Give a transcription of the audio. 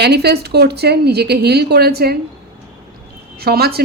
Manifest করছেন, নিজেকে hill করেছেন, সমাজ।